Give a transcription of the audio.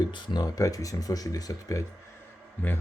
На 5865 МГц.